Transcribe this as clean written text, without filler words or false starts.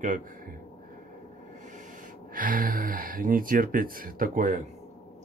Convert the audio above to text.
Как не терпеть такое.